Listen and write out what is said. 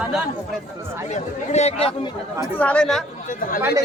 इकडे इकडे तुम्ही. तुमचं झालंय ना?